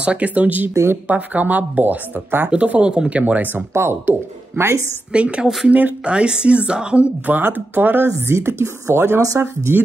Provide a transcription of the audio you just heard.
Só questão de tempo pra ficar uma bosta, tá? Eu tô falando como que é morar em São Paulo? Tô. Mas tem que alfinetar esses arrombados parasita que fode a nossa vida.